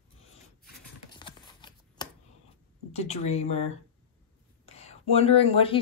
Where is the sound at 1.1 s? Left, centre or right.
Centre.